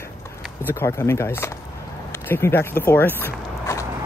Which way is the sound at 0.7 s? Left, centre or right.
Centre.